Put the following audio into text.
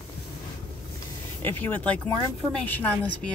If you would like more information on this vehicle,